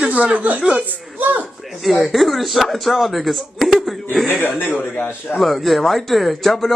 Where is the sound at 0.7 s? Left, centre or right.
Right.